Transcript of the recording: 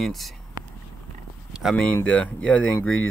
I mean, the ingredients.